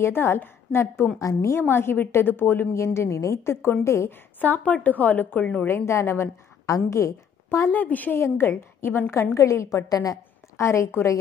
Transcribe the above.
நட்பும் அந்நியமாகிவிட்டது போலும் என்று நினைத்து கொண்டே சாப்பாட்டு ஹாலுக்குள் நுழைந்தான் அவன். அங்கே பல விஷயங்கள் இவன் கண்களில் பட்டன. அரை குறை.